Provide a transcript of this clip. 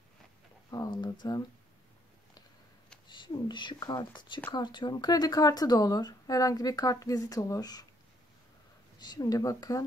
Bağladım. Şimdi şu kartı çıkartıyorum. Kredi kartı da olur. Herhangi bir kart vizit olur. Şimdi bakın.